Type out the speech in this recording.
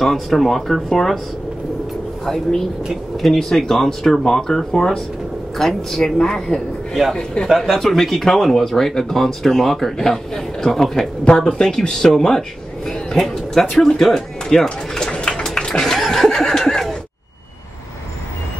Gonster Mocker for us? Pardon me? Can you say Gonster Mocker for us? Gonster Mocker. Yeah, that's what Mickey Cohen was, right? A Gonster Mocker. Yeah. Okay. Barbara, thank you so much. That's really good. Yeah.